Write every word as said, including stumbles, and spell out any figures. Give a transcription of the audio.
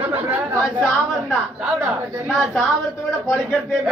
நான் சாவறேன்டா. நான் சாவறதை விட பொழைக்கிறதே.